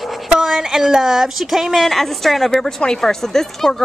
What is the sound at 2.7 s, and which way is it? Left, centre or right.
Speech, centre.